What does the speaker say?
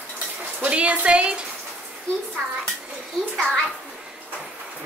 What is, Sage? He saw it. He saw it.